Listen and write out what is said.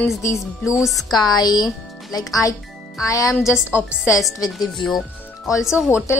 These blue sky, like I am just obsessed with the view. Also, Hotel